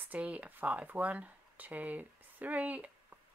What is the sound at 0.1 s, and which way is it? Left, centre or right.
Speech, right.